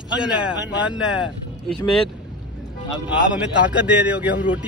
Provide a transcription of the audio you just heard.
Fun है, fun है। इसमें आप हमें ताकत दे रहे हो कि हम रोटी।